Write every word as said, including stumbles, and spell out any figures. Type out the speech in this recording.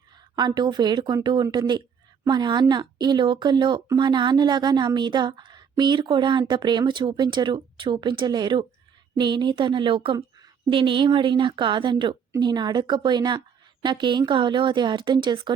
అంటూ వేడుకుంటూ ఉంటుంది. మా నాన్న ఈ లోకంలో మా నాన్నలాగా నా మీద మీరు కూడా అంత ప్రేమ చూపించరు, చూపించలేరు. నేనే తన లోకం. నేనేం అడిగినా కాదనరు. నేను అడగకపోయినా నాకేం కావాలో అది అర్థం చేసుకొని.